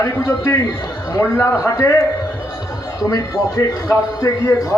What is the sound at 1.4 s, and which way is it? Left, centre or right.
Speech, left.